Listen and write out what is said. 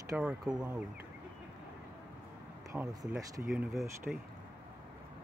Historical old part of the Leicester University.